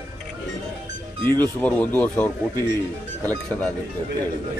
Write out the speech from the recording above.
ಈಗಲೂ ಸುಮಾರು 1,500 ಕೋಟಿ ಕಲೆಕ್ಷನ್ ಆಗುತ್ತೆ ಅಂತ ಹೇಳಿದ್ದಾರೆ.